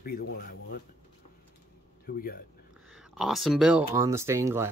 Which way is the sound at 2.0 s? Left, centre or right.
Left.